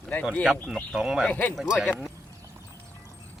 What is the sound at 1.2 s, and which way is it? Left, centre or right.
Speech, left.